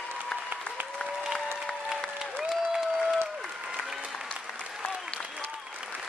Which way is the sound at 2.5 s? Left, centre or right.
Centre.